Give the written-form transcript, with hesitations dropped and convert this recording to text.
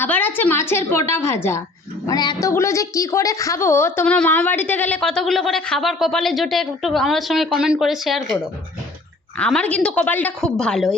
আবার আছে মাছের পোটা ভাজা। মানে এতগুলো যে কি করে খাবো, তোমরা মামা বাড়িতে গেলে কতগুলো করে খাবার কপালে জোটে একটু আমার সঙ্গে কমেন্ট করে শেয়ার করো। আমার কিন্তু কপালটা খুব ভালো।